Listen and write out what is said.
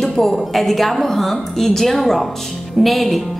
Por Edgar Morin e Jean Rouch. Nele,